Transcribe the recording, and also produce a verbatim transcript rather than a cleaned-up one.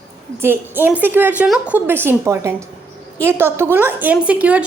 যে এমসিকিউ এর জন্য খুব বেশি ইম্পর্ট্যান্ট। এই তথ্যগুলো এমসিকিউ এর।